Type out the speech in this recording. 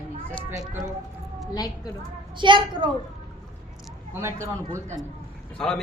Subscribe કરો. Like કરો. Share કરો. કોમેન્ટ કરવાનું ભૂલતા નહીં. હાલો.